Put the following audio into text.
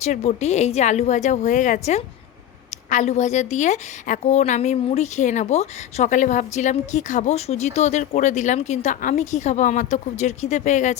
বটি। এই যে আলু ভাজা হয়ে গেছে, আলু ভাজা দিয়ে এখন আমি মুড়ি খেয়ে নেব। সকালে ভাবছিলাম কি খাবো, সুজি তো ওদের করে দিলাম, কিন্তু আমি কি খাবো, আমার তো খুব জোর খিদে পেয়ে গেছে।